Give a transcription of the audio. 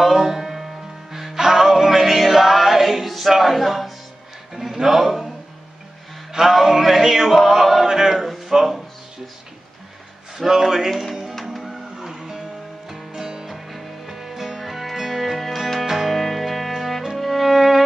How many lives are lost, and know how many waterfalls just keep flowing.